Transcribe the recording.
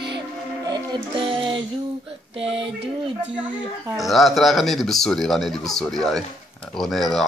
بالو بالو دي. ترى غني لي بالسوري، غني لي بالسوري، هاي أغنية.